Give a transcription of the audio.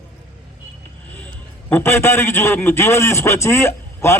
30 తారీఖు జీవో తీసుకొచ్చి.